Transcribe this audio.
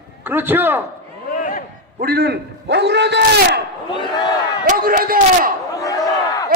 그렇죠? 우리는 억울하다! 억울하다!